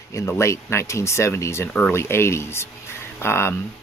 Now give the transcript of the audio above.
in the late 1970s and early 80s.